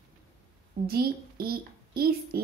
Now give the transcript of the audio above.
GE is.